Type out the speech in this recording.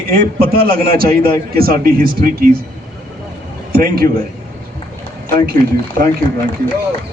ایہہ پتہ لگنا چاہیدا اے کہ ساڈی history Ki C. Thank you very Thank you G, thank you, thank you.